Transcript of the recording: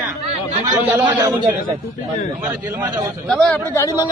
ચાલો, અમારે જેલમાં જવું છે. ચાલો, આપણી ગાડી.